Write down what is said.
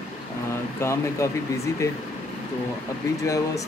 काम में काफ़ी बिज़ी थे, तो अभी जो है वो।